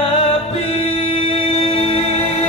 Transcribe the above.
Happy.